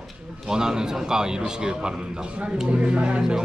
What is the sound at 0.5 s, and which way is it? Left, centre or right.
A man's voice, centre.